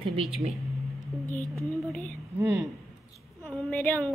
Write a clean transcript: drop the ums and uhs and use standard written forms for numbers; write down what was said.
बीच में। ये इतने बड़े। मेरे।